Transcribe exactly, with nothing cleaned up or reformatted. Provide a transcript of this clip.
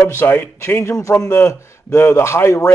Website, change them from the, the, the high